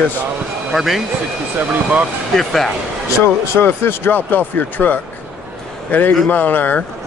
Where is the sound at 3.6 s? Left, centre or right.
Left.